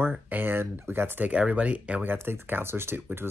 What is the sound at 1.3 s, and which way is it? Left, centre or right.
Speech, right.